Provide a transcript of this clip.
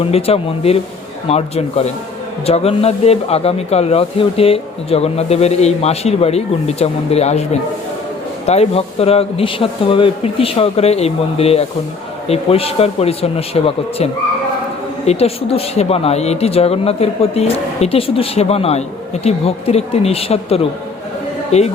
গুন্ডিচা মন্দির মার্জন করেন। জগন্নাথ দেব আগামীকাল রথে উঠে জগন্নাথ দেবের এই মাসির বাড়ি গুন্ডিচা মন্দিরে আসবেন। তাই ভক্তরা নিঃস্বার্থভাবে প্রীতি সহকারে এই মন্দিরে এখন এই পরিষ্কার পরিচ্ছন্ন সেবা করছেন। এটা শুধু সেবা নয়, এটি জগন্নাথের প্রতি, এটা শুধু সেবা নয়, এটি ভক্তির একটি নিঃস্বার্থ রূপ। এই।